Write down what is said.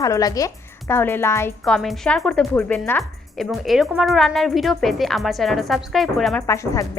ভালো লাগে তাহলে like, comment, share করতে ভুলবেন না এবং এরকম আরও রান্নার ভিডিও পেতে আমার চ্যানেলটা সাবস্ক্রাইব করে আমার পাশে থাকবেন।